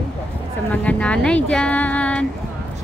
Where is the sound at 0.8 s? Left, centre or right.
Centre.